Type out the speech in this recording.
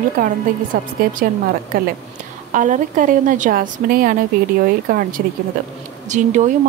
കാണുന്നതെങ്കിൽ സബ്സ്ക്രൈബ് ചെയ്യാൻ മറക്കല്ലേ. അലറിക്കരയുന്ന ജാസ്മിനെയാണ് വീഡിയോയിൽ കാണിച്ചിരിക്കുന്നത്. ജിന്റോയും.